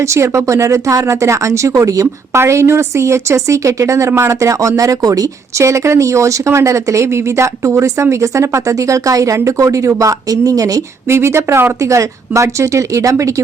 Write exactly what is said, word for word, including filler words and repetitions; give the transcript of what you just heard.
ചീർപ്പ് പുനരുദ്ധാരണത്തിന് അഞ്ചു കോടിയും Pazhayannur C H S C കെട്ടിട നിർമ്മാണത്തിന് ഒന്നര കോടി, ചേലക്കര നിയോജക മണ്ഡലത്തിലെ വിവിധ ടൂറിസം വികസന പദ്ധതികൾക്കായി രണ്ട് കോടി രൂപ എന്നിങ്ങനെ വിവിധ പ്രവൃത്തികൾ ബഡ്ജറ്റിൽ ഇടം പിടിക്കുക.